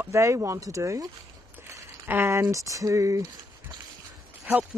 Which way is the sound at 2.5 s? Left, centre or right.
Right.